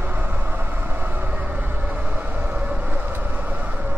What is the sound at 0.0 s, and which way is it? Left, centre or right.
Vehicle, right.